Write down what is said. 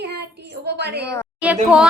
হাঁটি ও বাবা রে।